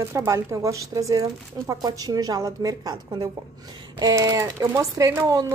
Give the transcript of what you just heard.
Trabalho, então eu gosto de trazer um pacotinho já lá do mercado quando eu vou. Eu mostrei no